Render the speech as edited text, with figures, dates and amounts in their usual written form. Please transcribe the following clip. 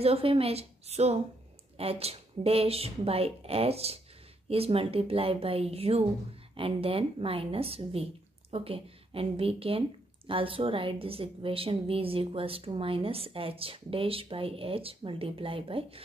Of image, so h dash by h is multiplied by u and then minus v. Okay, and we can also write this equation v is equals to minus h dash by h multiplied by